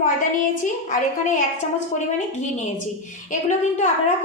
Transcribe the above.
ময়দা নিয়েছি আর এখানে 1 চামচ পরিমাণে ঘি নিয়েছি। এগুলো কিন্তু আপনারা